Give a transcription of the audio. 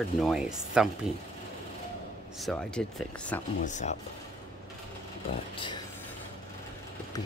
Noise, thumping. So I did think something was up. But it'd be